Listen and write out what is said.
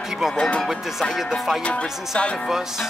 Keep on rolling with desire, the fire is inside of us.